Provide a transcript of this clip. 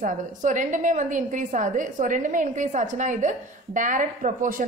ஆகுது. ஸோ ரெண்டுமே வந்து இன்க்ரீஸ் ஆகுது. ஸோ ரெண்டுமே இன்க்ரீஸ் ஆச்சுன்னா இது டைரக்ட் ப்ரொபோர்ஷன்.